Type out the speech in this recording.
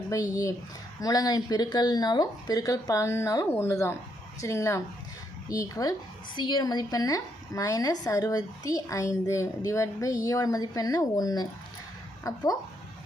By ஏ. மூலங்களின் பெருக்கல்னாலும் பெருக்கல் பலன்னாலும் ஒன்று தான், சரிங்களா? ஈக்குவல் சியோட மதிப்பு என்ன? -65 டிவைட் பை ஏவோட மதிப்பு என்ன? 1. அப்போது.